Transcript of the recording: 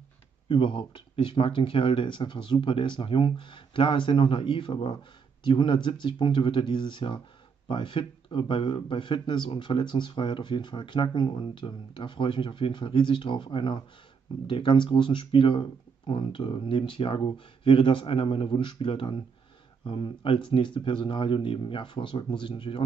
Überhaupt. Ich mag den Kerl, der ist einfach super, der ist noch jung. Klar ist er noch naiv, aber die 170 Punkte wird er dieses Jahr bei Fitness und Verletzungsfreiheit auf jeden Fall knacken und da freue ich mich auf jeden Fall riesig drauf. Einer der ganz großen Spieler und neben Thiago wäre das einer meiner Wunschspieler dann als nächste Personalie. Neben, ja, Forsberg muss ich natürlich auch